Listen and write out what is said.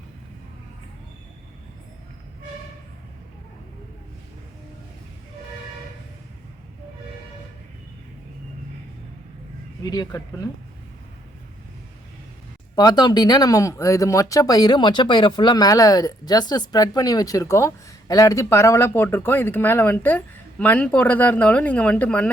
Video cut பண்ணு. பார்த்தோம் அப்படின்னா நம்ம இது மொச்சை பயிரை ஃபுல்லாக மேலே ஜஸ்ட் ஸ்ப்ரெட் பண்ணி வச்சுருக்கோம். எல்லா இடத்தையும் பரவலாக போட்டிருக்கோம். இதுக்கு மேலே வந்துட்டு மண் போடுறதா இருந்தாலும் நீங்கள் வந்துட்டு மண்ணை.